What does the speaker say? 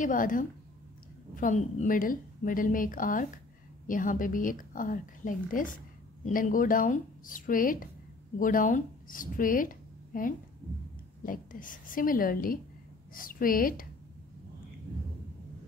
के बाद हम from middle में एक आर्क, यहाँ पे भी एक arc like this, then go down straight, go down straight and like this. Similarly straight.